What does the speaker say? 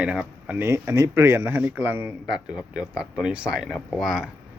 นะครับ อันนี้เปลี่ยนนะฮะนี่กำลังดัดอยู่ครับ เดี๋ยวตัดตัวนี้ใส่นะครับ เพราะว่า